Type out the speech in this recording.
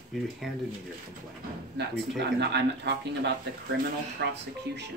You handed me your complaint. We've taken I'm talking about the criminal prosecution.